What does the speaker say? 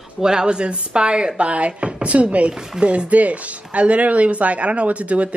What I was inspired by to make this dish. I literally was like, I don't know what to do with